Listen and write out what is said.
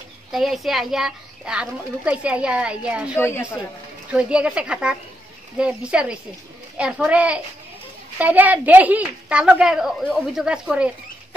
তাই আইসে আইয়া আর লুকাইছে, আইয়া ইয়া সই দিছে, সই দিয়ে গেছে খাতাত যে বিচার হয়েছে। এরপরে তাইরে দেহি তার লগে অভিযোগ করে।